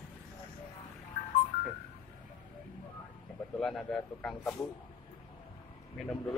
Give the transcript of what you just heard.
Kebetulan ada tukang tebu. Minum dulu.